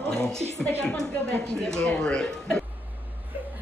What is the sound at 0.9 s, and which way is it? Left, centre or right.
Speech, centre.